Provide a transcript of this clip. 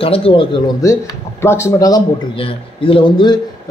கணக்கு வழக்குகள் வந்து அப்ராக்சிமேட்டாக தான் போட்டிருக்கேன். இதில் வந்து.